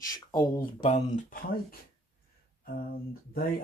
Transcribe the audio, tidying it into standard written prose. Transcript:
Old Band Pike, and they